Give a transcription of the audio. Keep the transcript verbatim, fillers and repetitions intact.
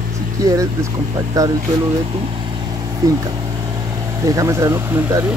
Si quieres descompactar el suelo de tu finca. Déjame saber en los comentarios.